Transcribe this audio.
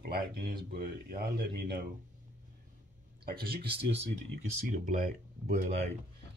Blackness, but y'all let me know. Like, cause you can still see the black, but like,